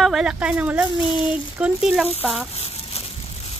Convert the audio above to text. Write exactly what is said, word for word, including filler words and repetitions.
Wala ka ng malamig. Kunti lang pa.